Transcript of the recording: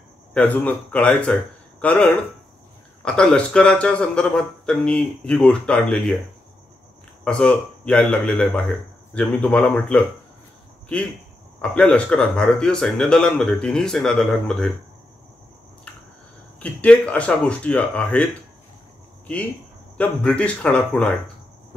हे अजून कळायचं आहे. कारण आता लष्कराच्या संदर्भात त्यांनी ही गोष्ट आणलेली आहे असं यायला लागलेलं आहे बाहेर. जे मी तुम्हाला म्हटलं की आपल्या लष्करात, भारतीय सैन्य दलांमध्ये, तिन्ही सेना दलांमध्ये कित्येक अशा गोष्टी आहेत की त्या ब्रिटिश खाणाखुणा आहेत.